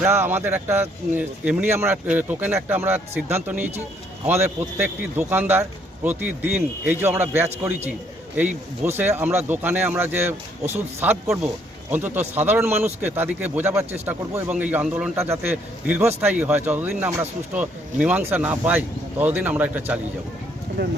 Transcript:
আমাদের একটা এমনি আমরা টোকেন একটা আমরা সিদ্ধান্ত নিয়েছি, আমাদের প্রত্যেকটি দোকানদার প্রতিদিন এই যে আমরা ব্যাচ করেছি, এই বসে আমরা দোকানে আমরা যে ওষুধ সার্ভ করব, অন্তত সাধারণ মানুষকে তাদেরকে বোঝাবার চেষ্টা করব এবং এই আন্দোলনটা যাতে দীর্ঘস্থায়ী হয়, যতদিন না আমরা সুষ্ঠু মীমাংসা না পাই ততদিন আমরা এটা চালিয়ে যাব।